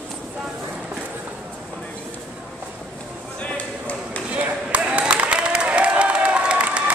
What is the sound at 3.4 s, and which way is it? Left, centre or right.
Chop, left.